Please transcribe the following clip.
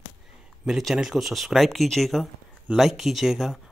मेरे चैनल को सब्सक्राइब कीजिएगा, लाइक कीजिएगा।